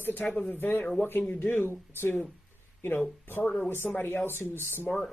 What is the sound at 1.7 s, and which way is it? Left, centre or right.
Speech, left.